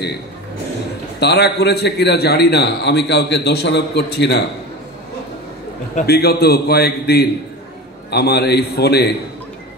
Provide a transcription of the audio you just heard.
তারা করেছে কিনা জানি না, আমি কাউকে দোষারোপ করছি না। বিগত কয়েকদিন আমার এই ফোনে।